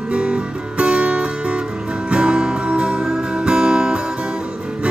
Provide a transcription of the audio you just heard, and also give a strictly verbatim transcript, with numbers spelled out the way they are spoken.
(no speech)